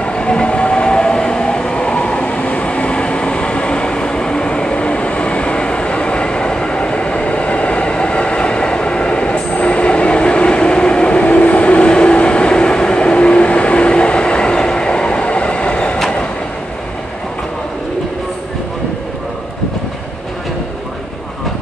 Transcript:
11番線の電車は、世田谷区舞浜。